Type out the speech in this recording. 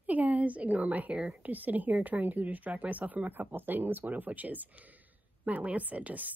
Hey guys, ignore my hair. Just sitting here trying to distract myself from a couple things, one of which is my Lancet just